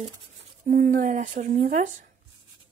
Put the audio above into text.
Mundo de las hormigas.